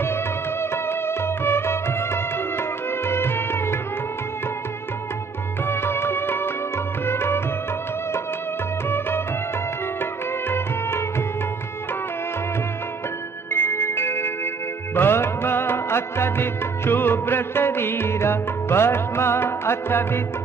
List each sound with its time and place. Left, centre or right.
0.0 s music: left
3.1 s music: left
5.7 s music: left
8.8 s music: left
10.5 s music: left
13.5 s music: left